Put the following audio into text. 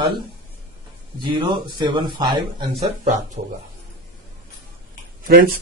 075 answer प्राप्त होगा। Friends.